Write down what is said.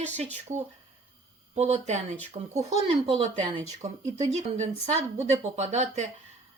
Кришечку полотенечком, кухонним полотенечком, і тоді конденсат буде попадати.